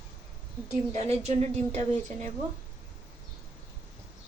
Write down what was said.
ডিম ডালের জন্য ডিমটা ভেজে নেব।